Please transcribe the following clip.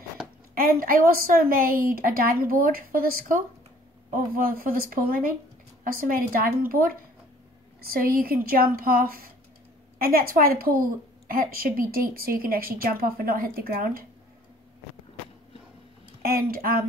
And I also made a diving board for this pool, or for this pool, I mean. I also made a diving board so you can jump off, and that's why the pool should be deep, so you can actually jump off and not hit the ground. And